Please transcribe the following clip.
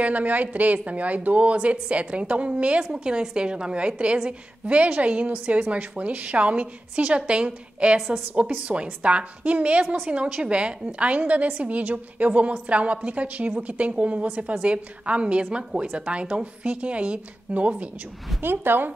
Na MIUI 13, na MIUI 12, etc. Então, mesmo que não esteja na MIUI 13, veja aí no seu smartphone Xiaomi se já tem essas opções, tá? E mesmo se não tiver, ainda nesse vídeo eu vou mostrar um aplicativo que tem como você fazer a mesma coisa, tá? Então fiquem aí no vídeo. Então,